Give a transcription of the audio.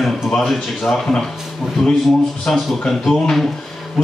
Trenutno važećeg zakona o turizmu u Unsko-Sanskom kantonu.